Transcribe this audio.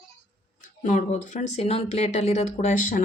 ನೋಡ್ಬೋದು ಫ್ರೆಂಡ್ಸ್, ಇನ್ನೊಂದು ಪ್ಲೇಟಲ್ಲಿರೋದು ಕೂಡ ಎಷ್ಟು ಚೆನ್ನಾಗಿ.